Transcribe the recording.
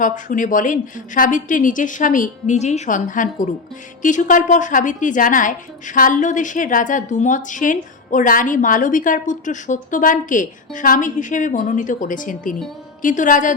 সব শুনে বলেন, সাবিত্রী নিজের স্বামী নিজেই সন্ধান করুক। কিছুকাল পর সাবিত্রী জানায়, শাল্য দেশের রাজা দ্যুমৎ সেন ও রানী মালবিকার পুত্র সত্যবানকে স্বামী হিসেবে মনোনীত করেছেন তিনি। কিন্তু রাজা